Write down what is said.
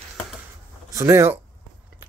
So now,